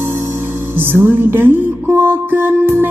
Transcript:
Rồi đây qua cơn.